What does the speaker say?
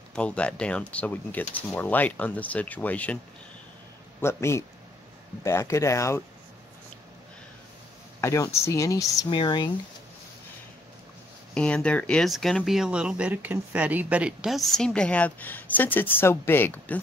Fold that down so we can get some more light on the situation. Let me back it out. I don't see any smearing. And there is going to be a little bit of confetti, but it does seem to have, since it's so big,